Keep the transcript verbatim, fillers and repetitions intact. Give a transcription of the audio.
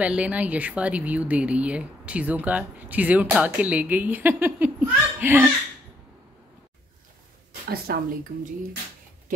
पहले ना यशवा रिव्यू दे रही है चीज़ों का, चीज़ें उठा के ले गई। अस्सलाम वालेकुम जी।